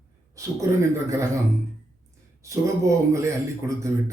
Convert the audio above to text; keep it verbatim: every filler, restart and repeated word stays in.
சுக்கிரன் என்ற கிரகம் சுகபோகங்களை அள்ளி கொடுத்து விட்டார்.